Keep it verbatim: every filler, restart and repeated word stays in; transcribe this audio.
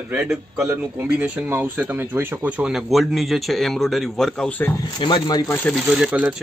Red કલરનું કોમ્બિનેશનમાં આવશે, તમે જોઈ શકો છો, અને ગોલ્ડની જે છે એમ્બ્રોઇડરી વર્ક આવશે. એમાં જ મારી પાસે બીજો જે કલર છે.